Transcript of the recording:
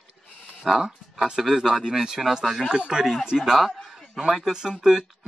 Da? Ca să vedeți, de la dimensiunea asta ajung cât părinții, da? Numai că sunt